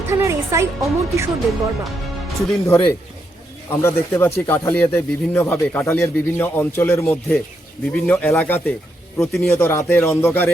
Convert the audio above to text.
থানার এসআই অমর কিশোর দেববর্মা। কিছুদিন ধরে আমরা দেখতে পাচ্ছি কাঠালিয়াতে বিভিন্নভাবে কাঠালিয়ার বিভিন্ন অঞ্চলের মধ্যে বিভিন্ন এলাকাতে প্রতিনিয়ত রাতের অন্ধকারে।